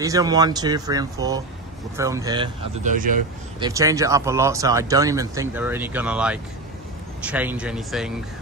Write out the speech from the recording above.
Season 1, 2, 3, and 4 were filmed here at the dojo. They've changed it up a lot, so I don't even think they're really gonna like change anything.